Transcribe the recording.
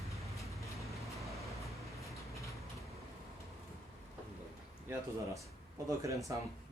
Dobra, ja to zaraz podokręcam.